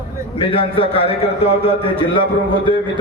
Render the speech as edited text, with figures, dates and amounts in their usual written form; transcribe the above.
मी ज्यांचा कार्यकर्ता होता ते जिल्हा प्रमुख होते. मी.